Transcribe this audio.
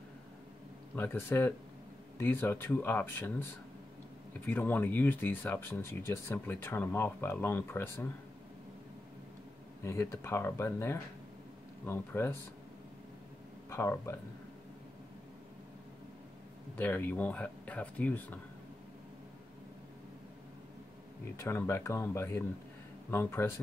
Like I said, these are two options. If you don't want to use these options, you just simply turn them off by long pressing and hit the power button there. Long press, power button. There, you won't have to use them. You turn them back on by hitting long pressing.